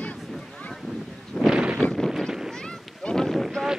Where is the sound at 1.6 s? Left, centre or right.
Centre.